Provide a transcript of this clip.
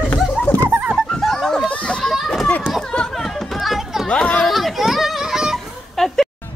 Bye.